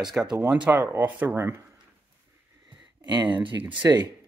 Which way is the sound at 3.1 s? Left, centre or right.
Right.